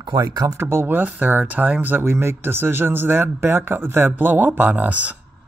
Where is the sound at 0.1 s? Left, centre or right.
Right.